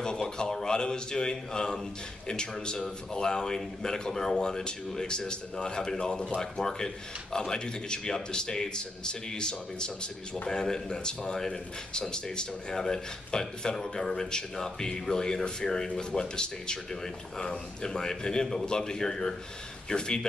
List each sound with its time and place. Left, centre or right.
0.0 s speech: centre